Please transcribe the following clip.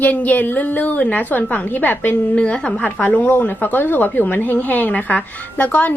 เย็นๆลื่นๆนะ ส่วนฝั่งที่แบบเป็นเนื้อสัมผัสฟ้าโล่งๆเนี่ยฟ้าก็รู้สึกว่าผิวมันแห้งๆนะคะ แล้วก็